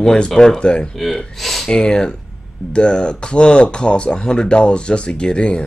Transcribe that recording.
Wayne's birthday. Yeah. And the club costs $100 just to get in.